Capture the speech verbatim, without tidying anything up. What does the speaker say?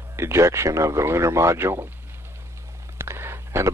Ejection of the lunar module. And